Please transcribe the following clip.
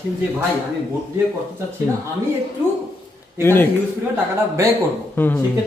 যে ভাই আমি বোর্ড দিয়ে করতে চাচ্ছি না, আমি একটু এখানে হিউজ পরিমাণ টাকাটা ব্যয় করব, সেক্ষেত্রে।